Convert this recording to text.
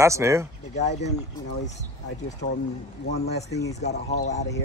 That's new. The guy didn't, you know, I just told him one less thing he's got to haul out of here.